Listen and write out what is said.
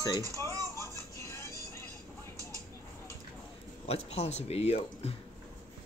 See. Let's pause the video.